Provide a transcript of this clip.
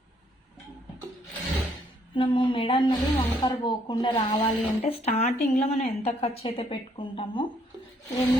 మనము మెడ అన్నది వంకర పోకుండా రావాలి అంటే స్టార్టింగ్లో మనం ఎంత ఖర్చు అయితే పెట్టుకుంటామో రెండు.